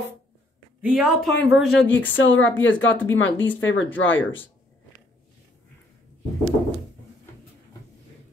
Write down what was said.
The Alpine version of the Accelerapi has got to be my least favorite dryers.